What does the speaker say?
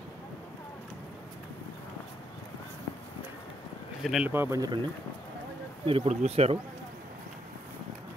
ఇది నెల్లిపాక బంజరు అండి, మీరు ఇప్పుడు చూశారు.